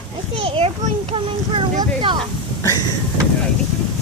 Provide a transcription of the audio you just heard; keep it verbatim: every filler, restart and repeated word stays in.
I see an airplane coming for a liftoff.